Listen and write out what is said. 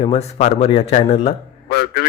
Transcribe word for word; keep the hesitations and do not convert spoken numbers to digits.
Famous farmer या चॅनलला. बरं, तुम्ही.